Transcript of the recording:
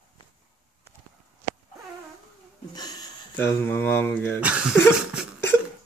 That was my mom again.